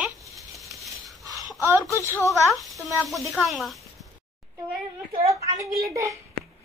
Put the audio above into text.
और कुछ होगा तो मैं आपको दिखाऊंगा। तो गाइस हम लोग थोड़ा पानी पी लेते हैं।